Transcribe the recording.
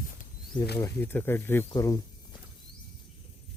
हे बघा, इथं काही ड्रीप करून.